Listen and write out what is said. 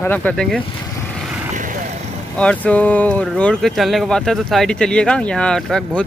ख़त्म कर देंगे। और सो रोड के चलने के बात है तो साइड ही चलिएगा, यहाँ ट्रक बहुत।